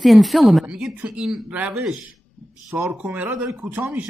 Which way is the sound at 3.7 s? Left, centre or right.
Right.